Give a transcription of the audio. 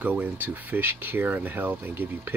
Go into fish care and health and give you